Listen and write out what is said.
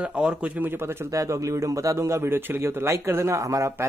और कुछ भी मुझे पता चलता है तो अगली वीडियो में बता दूंगा। वीडियो अच्छी लगी हो तो लाइक कर देना। हमारा।